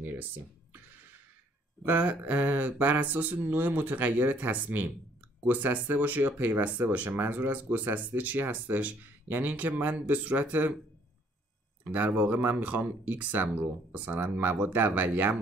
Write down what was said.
می‌رسیم. و بر اساس نوع متغیر تصمیم، گسسته باشه یا پیوسته باشه. منظور از گسسته چی هستش؟ یعنی اینکه من به صورت در واقع من می‌خوام X رو، مثلا مواد اولیه‌ام.